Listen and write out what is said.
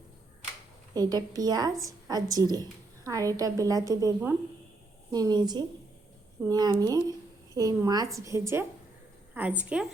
এইটা পেঁয়াজ আর জিরে, আর এটা বেলাতে বেগুন নিয়ে নিয়েছি। নিয়ে আমি এই মাছ ভেজে আজকে।